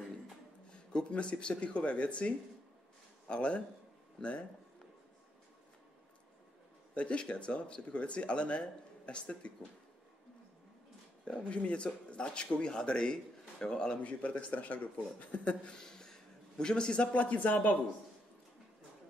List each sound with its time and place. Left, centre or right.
1.1 s speech: left
6.9 s speech: left
11.2 s speech: left
14.0 s speech: left
15.6 s a sound: left
16.9 s speech: left